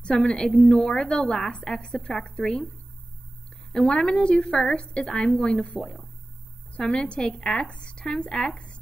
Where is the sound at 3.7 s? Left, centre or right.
Centre.